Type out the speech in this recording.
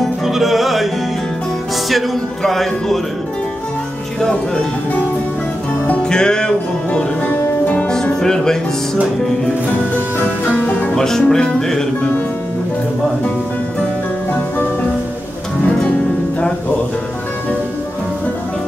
Poderei ser um traidor, fugir à lei, o que é o amor, sofrer bem sei, mas prender-me nunca mais. Ainda agora.